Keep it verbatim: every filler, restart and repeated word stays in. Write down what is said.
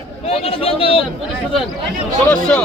ষোলোশো।